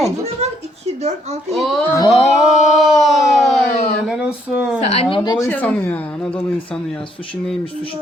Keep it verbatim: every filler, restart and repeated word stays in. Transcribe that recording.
Bak iki, dört, altı, yedi. Vay, helal olsun. Sen annemle çalın. Anadolu insanı ya. Anadolu insanı ya. Sushi neymiş? Sushi.